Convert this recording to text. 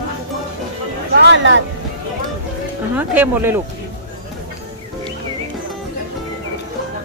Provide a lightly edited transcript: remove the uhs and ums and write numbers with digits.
Not a lot. อ่าฮะเทหมดเลยลูก